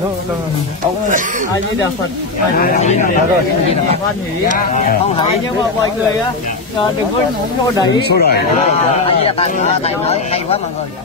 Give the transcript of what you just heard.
A Di Đà Phật. Hoan hỉ. Nhưng mà mọi người á, đừng có xô đẩy. Xô đẩy. A Di Đà Phật, thầy nói hay quá mọi người.